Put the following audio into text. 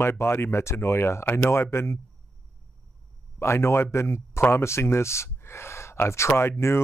My body metanoia. I know I've been promising this. I've tried new.